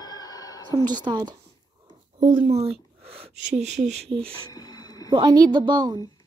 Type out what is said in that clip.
Someone just died. Holy moly. Sheesh, sheesh, sheesh. Bro, I need the bone.